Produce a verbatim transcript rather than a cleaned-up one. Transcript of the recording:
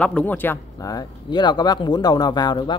Lắp đúng vào cho em. Đấy, nghĩa là các bác muốn đầu nào vào thì các bác.